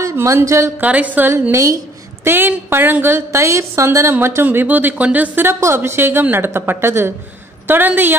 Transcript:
மஞ்சள் கரைசல், நெய், தேன், பழங்கள், தயிர், சந்தனம் மற்றும் விபூதி கொண்டு சிறப்பு அபிஷேகம் நடத்தப்பட்டது. தொடர்ந்து.